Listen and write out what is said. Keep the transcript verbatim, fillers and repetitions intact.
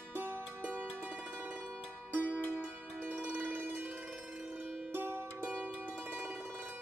(no speech)